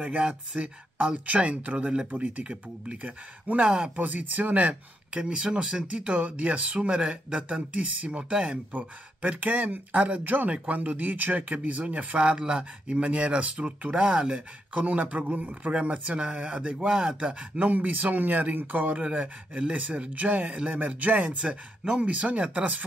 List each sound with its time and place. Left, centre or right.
0.0 s speech: right
5.1 s speech: right
5.9 s speech: right
8.7 s speech: right
17.6 s speech: right
19.0 s speech: right
20.2 s speech: right
21.4 s speech: right